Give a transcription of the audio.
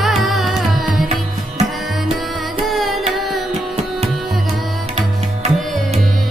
ಘನ ಘನ.